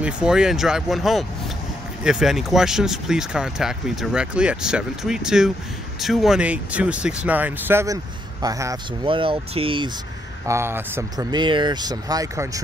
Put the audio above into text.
For you and drive one home. If any questions, please contact me directly at 732-218-2697. I have some 1LTs, some Premiers, some High Country.